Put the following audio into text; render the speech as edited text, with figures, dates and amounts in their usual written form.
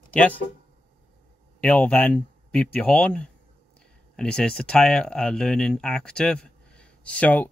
Yes. It'll then beep the horn, and it says the tyre are learning active. So